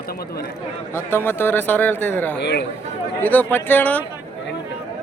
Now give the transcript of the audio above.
19,500 ಹೇಳ್ತಿದ್ದೀರಾ. ಇದು ಪಟ್ಲಿ ಅಣ್ಣ?